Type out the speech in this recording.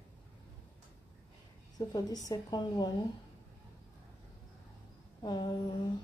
So for this second one,